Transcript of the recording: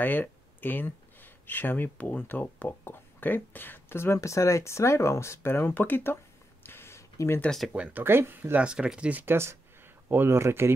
En Xiaomi.poco, ¿ok? Entonces va a empezar a extraer, vamos a esperar un poquito. Y mientras te cuento, ¿ok? Las características o los requerimientos.